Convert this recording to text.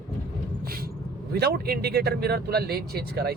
Without indicator mirror तुला लेन change करायची.